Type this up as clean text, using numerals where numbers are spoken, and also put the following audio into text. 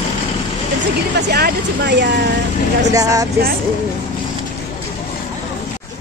Jam segini masih ada, cuma ya tinggal udah habis ini.